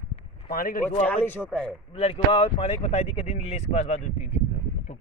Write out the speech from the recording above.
पानी वो 40 होता है। लड़कवा और पानी के बताई दी के दिन नीलेश के पास बात दो तीन तो।